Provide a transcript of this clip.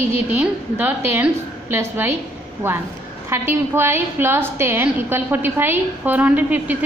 Digit in the tens place by 1. 35 plus 10 equal 45. 453.